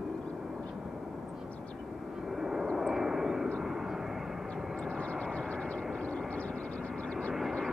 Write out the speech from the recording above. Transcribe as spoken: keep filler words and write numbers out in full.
(no speech)